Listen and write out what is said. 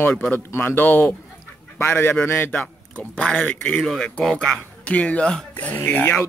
Pero mandó pares de avioneta con pares de kilos de coca. Kilo. Y ya.